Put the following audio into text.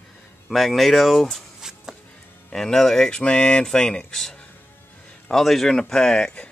Magneto, and another X-Men, Phoenix. All these are in the pack.